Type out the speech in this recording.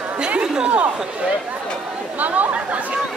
孫。